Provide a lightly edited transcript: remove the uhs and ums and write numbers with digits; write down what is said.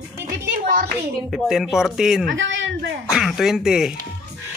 15, 14. 15, 14. Hanggang ilan ba yan? 20.